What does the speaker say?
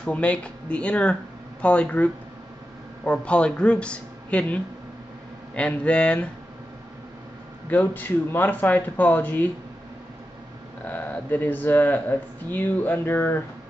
Will make the inner polygroup or polygroups hidden, and then go to modify topology that is a few under